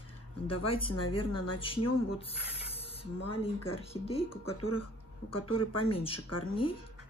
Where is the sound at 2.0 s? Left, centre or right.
Centre.